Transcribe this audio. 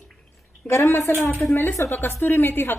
ಗರಂ ಮಸಾಲ ಹಾಕಿದ್ಮೇಲೆ ಸ್ವಲ್ಪ ಕಸ್ತೂರಿ ಮೇಥಿ.